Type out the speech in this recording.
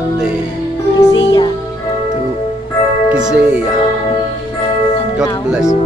Day Kezia. To Kezia. God bless.